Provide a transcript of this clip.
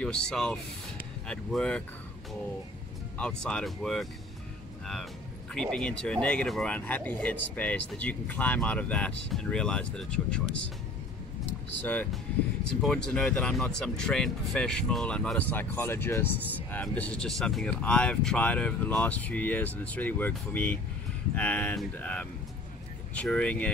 Yourself at work or outside of work, creeping into a negative or unhappy headspace, that you can climb out of that and realize that it's your choice. So it's important to note that I'm not some trained professional, I'm not a psychologist. This is just something that I've tried over the last few years and it's really worked for me. And during